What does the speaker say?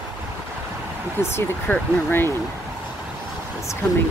You can see the curtain of rain that's coming